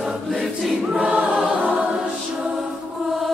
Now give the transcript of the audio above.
Uplifting rush of